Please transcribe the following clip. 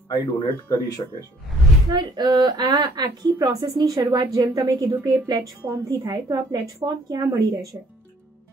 આઈ donate કરી શકે છે. સર, આ આખી પ્રોસેસની શરૂઆત, જેમ તમે કીધું કે પ્લેટફોર્મથી થાય, તો આ પ્લેટફોર્મ ક્યાં મળી રહેશે?